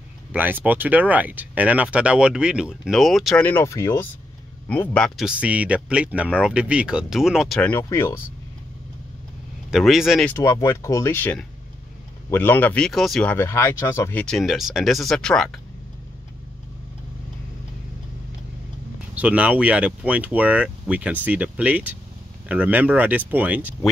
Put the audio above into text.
Blind spot to the right. And then after that, what do we do? No turning of wheels. Move back to see the plate number of the vehicle. Do not turn your wheels. The reason is to avoid collision. With longer vehicles, you have a high chance of hitting this, and this is a truck. So now we are at a point where we can see the plate. And remember, at this point, we